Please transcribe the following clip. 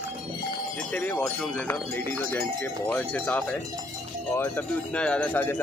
जितने भी वॉशरूम्स हैं सब लेडीज़ और जेंट्स के बहुत अच्छे साफ़ है, और तब भी उतना ज़्यादा साफ जैसा।